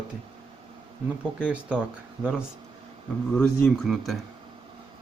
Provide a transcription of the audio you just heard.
Ну, поки ось так. Зараз розімкнуте.